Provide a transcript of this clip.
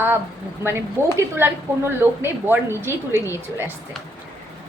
মানে বউকে তোলার কোনো লোক নেই, বর নিজেই তুলে নিয়ে চলে আসছে।